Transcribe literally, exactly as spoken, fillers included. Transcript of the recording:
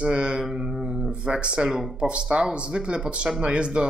w Excelu powstał, zwykle potrzebna jest do